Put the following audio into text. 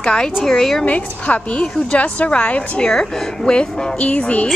Skye Terrier mix puppy who just arrived here with Eazie.